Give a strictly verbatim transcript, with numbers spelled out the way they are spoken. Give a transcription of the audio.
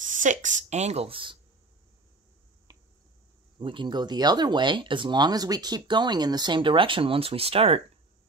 Six angles. We can go the other way as long as we keep going in the same direction once we start.